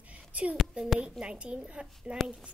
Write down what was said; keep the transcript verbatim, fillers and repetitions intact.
to the late nineteen nineties.